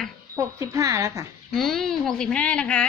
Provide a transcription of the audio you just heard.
65แล้วค่ะ 65นะคะ